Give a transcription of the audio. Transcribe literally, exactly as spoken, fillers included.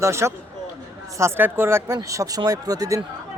দর্শক, সাবস্ক্রাইব করে রাখবেন সবসময় প্রতিদিন।